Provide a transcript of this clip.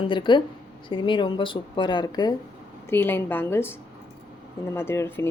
வந்திருக்கு. ஸோ இதுவுமே ரொம்ப சூப்பராக இருக்குது. Three line bangles இந்த மாதிரி ஒரு ஃபினிஷ்.